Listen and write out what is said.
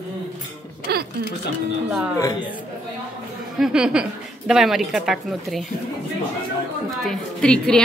Класс. Давай, Марика, так внутри. Ух ты. Три крема.